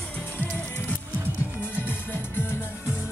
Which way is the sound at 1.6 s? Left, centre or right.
Left.